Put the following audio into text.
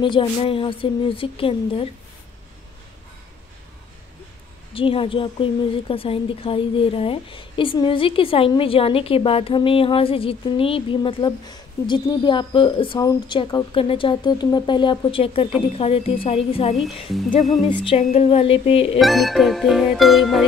हमें जाना है यहाँ से म्यूज़िक के अंदर। जी हाँ, जो आपको ये म्यूज़िक का साइन दिखाई दे रहा है, इस म्यूज़िक के साइन में जाने के बाद हमें यहाँ से जितनी भी आप साउंड चेकआउट करना चाहते हो तो मैं पहले आपको चेक करके दिखा देती हूँ सारी की सारी। जब हम इस ट्रायंगल वाले पे क्लिक करते हैं तो हमारी